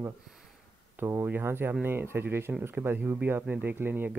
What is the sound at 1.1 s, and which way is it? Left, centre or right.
Speech, right.